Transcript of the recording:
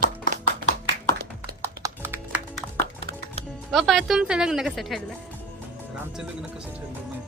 बाप्पा, तुमचं लग्न कसं ठरलं? तर आमचं लग्न कसं ठरलं माहिती?